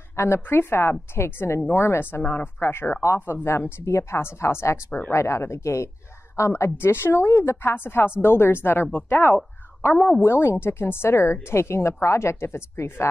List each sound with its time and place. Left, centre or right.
0.1 s a woman's voice: left
2.0 s speech: left
3.4 s a woman's voice: left